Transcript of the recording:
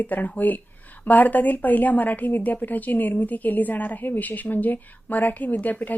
वितरण होईल. भारतातील पहिल्या मराठी विद्यापीठाची निर्मिती केली जाणार आहे. विशेष म्हणजे मराठी विद्यापीठाची.